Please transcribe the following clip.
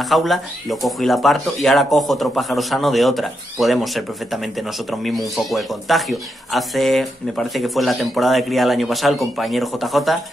Jaula, lo cojo y la aparto y ahora cojo otro pájaro sano de otra. Podemos ser perfectamente nosotros mismos un foco de contagio. Hace, me parece que fue en la temporada de cría del año pasado, el compañero JJ.